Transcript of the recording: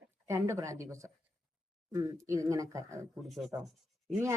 2 ദിവസം ഇങ്ങനെ കുടിക്കും കേട്ടോ. ഇനി.